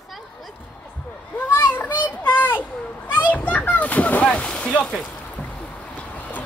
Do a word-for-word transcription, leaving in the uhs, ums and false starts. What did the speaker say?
Давай, рыбкой! Давай, селедкой.